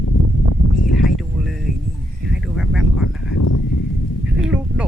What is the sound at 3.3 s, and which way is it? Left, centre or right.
Horse, left.